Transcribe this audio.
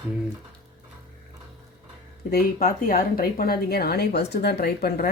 இதை பார்த்து யாரும் ட்ரை பண்ணாதீங்க, நானே ஃபஸ்ட்டு தான் ட்ரை பண்ணுறேன்.